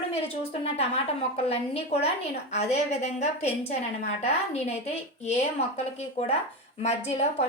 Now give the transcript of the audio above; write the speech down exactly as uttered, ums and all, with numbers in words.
మీరు చూస్తున్న టమాటా మొక్కలన్నీ కూడా నేను అదే విధంగా పెంచాను అనమాట. నేనైతే ఏ మొక్కలకి కూడా మధ్యలో.